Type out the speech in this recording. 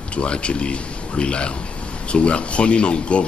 To actually rely on. So we are calling on government.